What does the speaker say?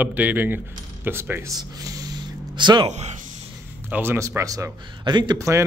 Updating the space. So, Elves and Espresso. I think the plan